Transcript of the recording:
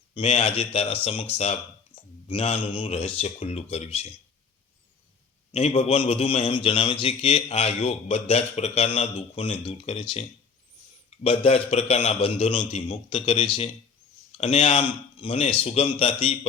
મેં આજે તારા સમક્ષ આ જ્ઞાનનું રહસ્ય ખુલ્લું કર્યું છે. અહીં ભગવાન વધુમાં એમ જણાવે છે કે આ યોગ બધા જ પ્રકારના દુઃખોને દૂર કરે છે, બધા જ પ્રકારના બંધનોથી મુક્ત કરે છે અને આ મને સુગમતાથી.